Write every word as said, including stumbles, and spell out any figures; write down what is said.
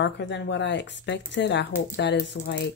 Darker than what I expected. I hope that is like